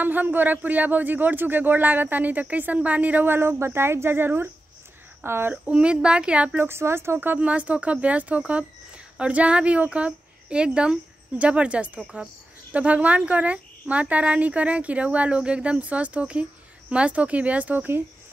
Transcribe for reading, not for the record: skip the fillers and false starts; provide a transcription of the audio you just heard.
हम गोरखपुरिया भौजी गोड़ छू के गोड़ लागतानी। त कैसन बानी रउआ लोग बताइब जा जरूर। और उम्मीद बा कि आप लोग स्वस्थ होखब, मस्त होखब, व्यस्त होखब और जहाँ भी होखब एकदम ज़बरदस्त होखब। तो भगवान करें, माता रानी करें कि रउआ लोग एकदम स्वस्थ होखी, मस्त होखी, व्यस्त होखी।